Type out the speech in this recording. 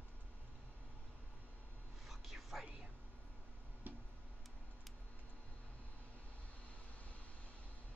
Fuck you, Freddy.